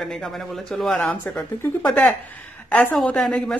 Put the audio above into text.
करने का। मैंने बोला चलो आराम से करती हूँ, क्योंकि पता है ऐसा होता है ना कि मैं।